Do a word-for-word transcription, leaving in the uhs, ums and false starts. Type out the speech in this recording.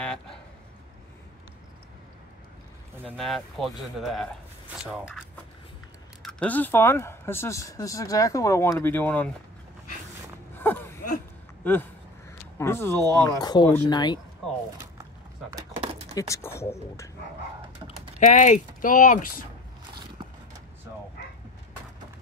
That, and then that plugs into that. So this is fun. This is this is exactly what I wanted to be doing on. This is a lot of cold night. Oh, it's not that cold. It's cold. Hey, dogs. So.